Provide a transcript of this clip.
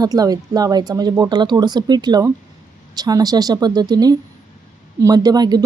हात लावायचा, म्हणजे बोटाला थोडंसं पीठ लावून छान अशा अशा पद्धतीने मध्यभागी.